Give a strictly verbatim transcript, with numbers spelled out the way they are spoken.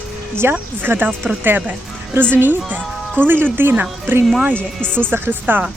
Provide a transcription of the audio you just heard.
Я згадав про тебе. Розумієте, коли людина приймає Ісуса Христа.